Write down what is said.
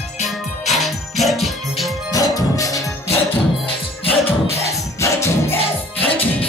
Bariki, bariki, bariki, bariki, bariki, bariki.